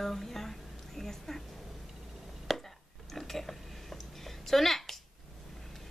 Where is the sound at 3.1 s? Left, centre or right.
Centre.